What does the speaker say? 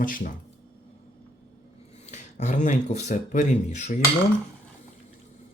Смачна. Гарненько все перемішуємо.